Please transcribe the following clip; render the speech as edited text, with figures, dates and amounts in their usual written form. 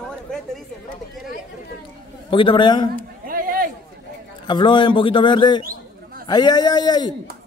Un poquito para allá. Afloje, un poquito verde. Ahí, ahí, ahí, ahí.